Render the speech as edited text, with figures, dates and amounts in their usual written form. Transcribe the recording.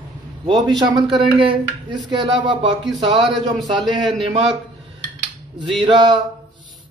वो भी शामिल करेंगे। इसके अलावा बाकी सारे जो मसाले हैं, नमक, ज़ीरा,